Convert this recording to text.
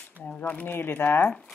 There we go, nearly there.